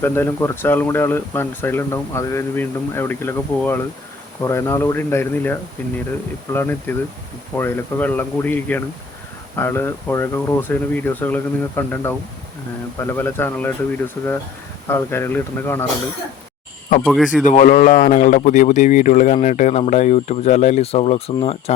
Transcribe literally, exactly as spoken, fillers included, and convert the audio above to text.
ഇപ്പം എന്തായാലും കുറച്ചാളും കൂടി ആൾ പ്ലാനറ്റ് സൈഡിലുണ്ടാവും. അത് കഴിഞ്ഞ് വീണ്ടും എവിടേക്കെങ്കിലൊക്കെ പോകും ആൾ. കുറേ നാൾ കൂടി ഉണ്ടായിരുന്നില്ല, പിന്നീട് ഇപ്പോഴാണ് എത്തിയത്. പുഴയിലൊക്കെ വെള്ളം കൂടിയിരിക്കുകയാണ്. ആൾ പുഴയൊക്കെ ക്രോസ് ചെയ്യുന്ന വീഡിയോസുകളൊക്കെ നിങ്ങൾ കണ്ടിട്ടുണ്ടാവും. പല പല ചാനലായിട്ട് വീഡിയോസൊക്കെ ആൾക്കാരുകൾ ഇട്ടുന്ന കാണാറുണ്ട്. അപ്പോൾ ഗൈസ്, ഇതുപോലുള്ള ആനകളുടെ പുതിയ പുതിയ വീഡിയോകൾ കാണാനായിട്ട് നമ്മുടെ YouTube channel Liso vlogs എന്ന.